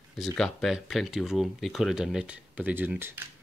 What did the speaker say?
There's a gap there, plenty of room. They could have done it, but they didn't.